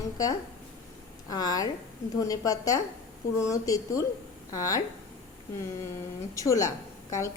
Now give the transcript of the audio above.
লঙ্কা আর ধনেপাতা, পুরনো তেঁতুল আর ছোলা। কালকে।